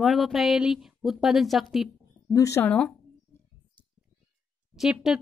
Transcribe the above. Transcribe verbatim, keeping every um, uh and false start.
વણવપરાયેલી ઉત્પાદન શક્તિ, દૂષણો. ચેપ્ટર.